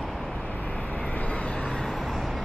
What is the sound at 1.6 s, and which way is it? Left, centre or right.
Vehicle, centre.